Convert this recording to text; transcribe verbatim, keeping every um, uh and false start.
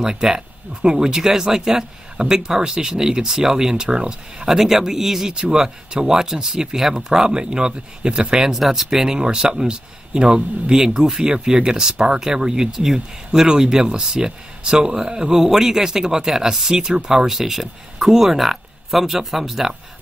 Like that. Would you guys like that? A big power station that you could see all the internals. I think that would be easy to uh, to watch and see if you have a problem. You know, if, if the fan's not spinning or something's, you know, being goofy, if you get a spark ever, you'd, you'd literally be able to see it. So uh, what do you guys think about that? A see-through power station. Cool or not? Thumbs up, thumbs down.